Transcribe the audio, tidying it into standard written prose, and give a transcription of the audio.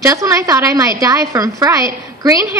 Just when I thought I might die from fright, green hair.